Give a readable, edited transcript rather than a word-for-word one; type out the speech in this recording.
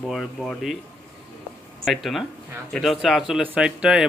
Body সাইডটা না, এটা হচ্ছে আঁচলের সাইডটা।